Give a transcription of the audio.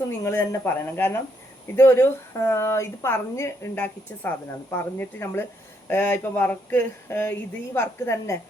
നിങ്ങൾ തന്നെ പറയണം. കാരണം ഇത് പറഞ്ഞ് ഉണ്ടാക്കിച്ച സാധനമാണ്. പറഞ്ഞിട്ട് നമ്മൾ ഇപ്പോൾ വർക്ക് ഇത് ഈ വർക്ക് തന്നെ.